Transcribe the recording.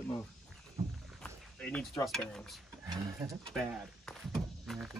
Move. It needs thrust bearings. Bad. You have to.